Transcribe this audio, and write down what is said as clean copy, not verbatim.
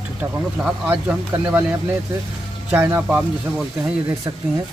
ठीक ठाक होंगे। फिलहाल आज जो हम करने वाले हैं अपने इसे चाइना पाम जिसे बोलते हैं, ये देख सकते हैं।